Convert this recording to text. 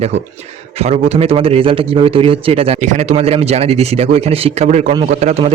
দেখো, সর্বপ্রথমে তোমাদের রেজাল্টটা কীভাবে তৈরি হচ্ছে এটা এখানে তোমাদের আমি জানা দিতেছি। দেখো, এখানে শিক্ষা বোর্ডের কর্মকর্তারা তোমাদের।